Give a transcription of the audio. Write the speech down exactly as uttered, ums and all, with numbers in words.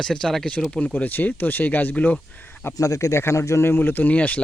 গাছের চারা কিছু রোপণ করেছি, তো সেই গাছগুলো আপনাদেরকে দেখানোর জন্যই মূলত নিয়ে আসলাম।